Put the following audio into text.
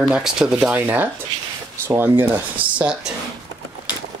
Next to the dinette. So I'm going to set